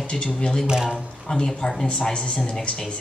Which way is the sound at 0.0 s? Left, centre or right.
Left.